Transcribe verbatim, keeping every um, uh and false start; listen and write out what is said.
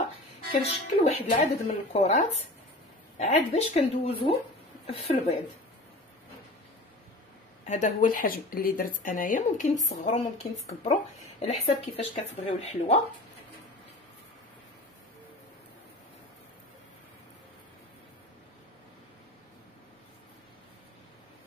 كنشكل واحد العدد من الكرات عاد باش كندوزهم في البيض. هذا هو الحجم اللي درت انايا، ممكن تصغروا ممكن تكبروا على حساب كيفاش كتبغيو الحلوة.